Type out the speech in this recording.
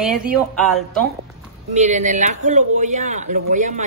Medio alto. Miren, el ajo lo voy a